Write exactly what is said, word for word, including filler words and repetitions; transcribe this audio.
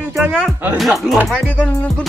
Đi chơi nhá. Ờ, được luôn. Mày đi con con.